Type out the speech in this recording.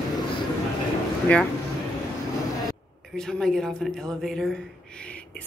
Yeah. Every time I get off an elevator, it's